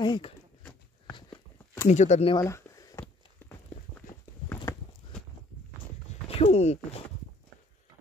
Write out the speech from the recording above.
एक नीचे उतरने वाला। क्यों?